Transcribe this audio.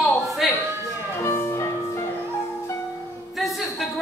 All things. This is the